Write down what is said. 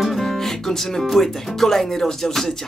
Kończymy płytę, kolejny rozdział życia.